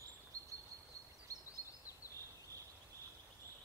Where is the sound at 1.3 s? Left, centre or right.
Right.